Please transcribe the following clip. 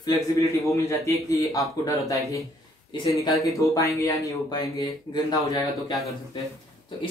Flexibility वो मिल जाती है कि आपको डर होता है कि इसे निकाल के धो पाएंगे या नहीं हो पाएंगे, गंदा हो जाएगा तो क्या कर सकते हैं। तो इस